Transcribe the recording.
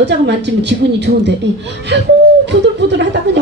여자가 만지면 기분이 좋은데, 아이고 보들보들하다 그냥.